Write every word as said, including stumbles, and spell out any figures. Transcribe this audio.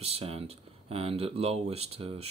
percent and lowest uh,